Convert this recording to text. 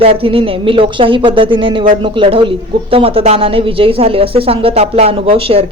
विद्यार्थिनीने मी लोकशाही पद्धतीने निवडणूक लढवली, गुप्त मतदानाने विजयी झाले असे सांगत आपला अनुभव शेअर.